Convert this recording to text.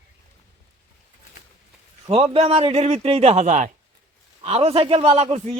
সব বেমার এটার ভিতরেই দেখা যায়। আরো সাইকেল বালা করছি।